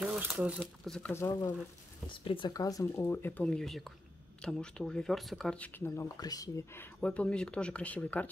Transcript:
Что заказала с предзаказом у Apple Music, потому что у Weverse карточки намного красивее. У Apple Music тоже красивые карточки.